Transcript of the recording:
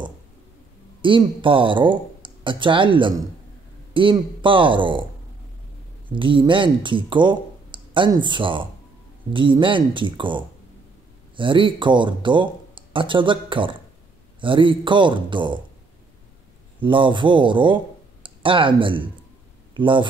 Imparo أتعلم. Imparo. Dimentico أنسى. Dimentico. Ricordo أتذكر. Ricordo. Lavoro أعمل.